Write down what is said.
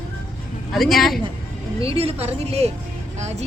അത് ഞാൻ വീഡിയോയിൽ പറഞ്ഞില്ലേ?